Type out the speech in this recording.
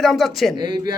দাম চাচ্ছেন? এই।